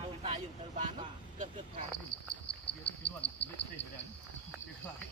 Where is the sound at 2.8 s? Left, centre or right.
Left.